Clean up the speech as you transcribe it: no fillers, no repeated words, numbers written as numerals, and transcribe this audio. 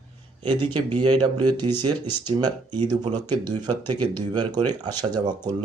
এদিকে বিআইডব্লিউটিসির স্টিমার ঈদ উপলক্ষে দুই পার থেকে দুইবার করে আসা যাওয়া করল।